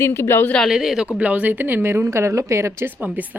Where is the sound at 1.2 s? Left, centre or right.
Right.